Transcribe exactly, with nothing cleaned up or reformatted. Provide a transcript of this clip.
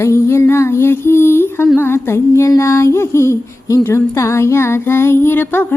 தையல் நாயகி அம்மா தையல் நாயகி, என்றும் தாயாக இருப்பவள்.